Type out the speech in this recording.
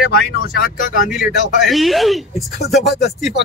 भाई नौशाद का गांधी लेटा हुआ है, इसको जबरदस्ती।